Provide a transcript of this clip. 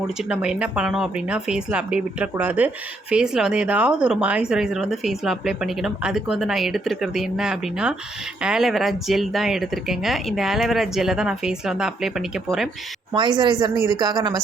முடிச்சுட்டு நம்ம என்ன பண்ணணும் அப்படின்னா, ஃபேஸில் அப்படியே விட்டுறக்கூடாது. ஃபேஸில் வந்து ஏதாவது ஒரு மாய்ஸ்சரைசர் வந்து ஃபேஸில் அப்ளை பண்ணிக்கணும். அதுக்கு வந்து நான் எடுத்துருக்கிறது என்ன அப்படின்னா, aloe vera gel தான் எடுத்திருக்கேங்க. இந்த ஆலோவேரா ஜெல்லை தான் நான் ஃபேஸில் வந்து அப்ளை பண்ணிக்க போகிறேன். மாய்ஸ்சரைசர்னு இதுக்காக நம்ம